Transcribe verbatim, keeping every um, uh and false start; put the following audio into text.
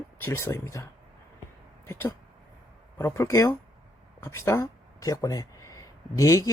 질소입니다. 됐죠? 바로 풀게요. 갑시다. 기역번에 네 개.